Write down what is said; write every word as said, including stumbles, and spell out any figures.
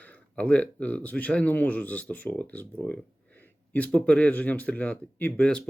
Але, е, звичайно, можуть застосовувати зброю. І з попередженням стріляти, і без.